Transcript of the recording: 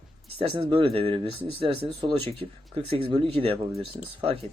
İsterseniz böyle de verebilirsiniz. İsterseniz sola çekip 48 bölü 2 de yapabilirsiniz. Fark etmez.